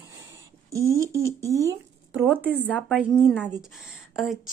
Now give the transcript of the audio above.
І протизапальні навіть.